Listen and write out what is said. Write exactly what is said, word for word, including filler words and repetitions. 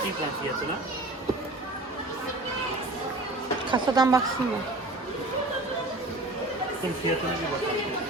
Ben fiyatına. Kasadan baksınlar. Fiyatına bir bakalım.